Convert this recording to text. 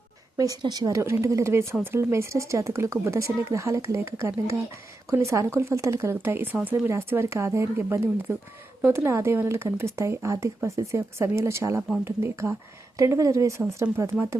మేషరాశి వారు 2020 సంవత్సరంలో మేషరాశి జాతకులకు బుధ శని గ్రహాల కలయిక కారణంగా కొన్ని సానుకూల ఫలితాలు కలుగుతాయి. ఈ సంవత్సరం మీ రాశి వారికి ఆదాయానికి ఇబ్బంది ఉండదు. నూతన ఆదాయ వనరులు కనిపిస్తాయి. ఆర్థిక పరిస్థితి ఒక సమయంలో చాలా బాగుంటుంది. ఇక 2020 సంవత్సరం ప్రథమార్థం.